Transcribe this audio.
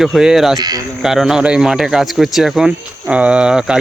হয়ে কারণ আমরা এই মাঠে কাজ করছি এখন। কাল।